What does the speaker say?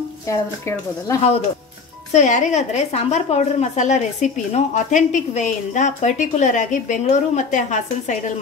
ಯಾರಾದರೂ ಕೇಳ್ಬೋದಲ್ಲ. ಹೌದು. So ಯಾರಿಗಾದರೆ sambar powder masala ರೆಸಿಪಿನೂ authentic ವೇಯಿಂದ particular ಆಗಿ ಬೆಂಗಳೂರು ಮತ್ತು ಹಾಸನ ಸೈಡಲ್ಲಿ.